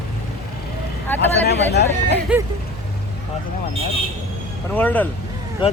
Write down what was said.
असं आता मला भिजायचं नाही म्हणणार. नाही. असं नाही म्हणणार, पण ओरडल.